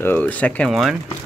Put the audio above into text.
So second one.